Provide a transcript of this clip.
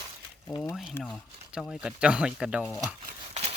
โอ้ยเนาะ จ่อยกะจ่อยกะดอ